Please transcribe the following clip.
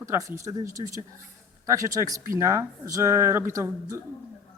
Potrafi. I wtedy rzeczywiście tak się człowiek spina, że robi to.